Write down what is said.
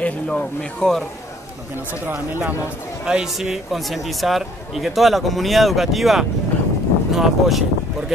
Es lo mejor, lo que nosotros anhelamos. Ahí sí concientizar y que toda la comunidad educativa nos apoye, porque